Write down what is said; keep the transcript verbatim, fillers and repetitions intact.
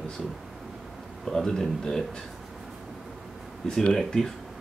Also. But other than that, is he very active?